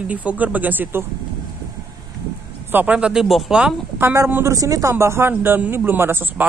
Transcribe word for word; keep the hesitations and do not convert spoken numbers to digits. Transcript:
Defogger bagian situ. Stop lamp tadi bohlam, kamera mundur sini tambahan, dan ini belum ada suspensi.